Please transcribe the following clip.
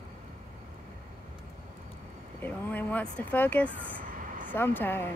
It only wants to focus sometimes.